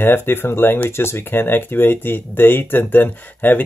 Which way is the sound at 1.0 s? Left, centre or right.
Left.